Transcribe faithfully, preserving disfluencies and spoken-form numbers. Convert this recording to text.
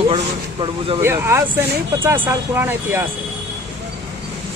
ये आज से नहीं, पचास साल पुराना इतिहास है।